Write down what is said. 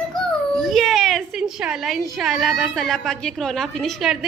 Yes, इंशाल्लाह इंशाल्लाह, बस अल्लाह पाक ये कोरोना फिनिश कर दे।